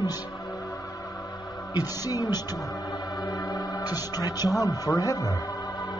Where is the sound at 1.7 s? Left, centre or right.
Left.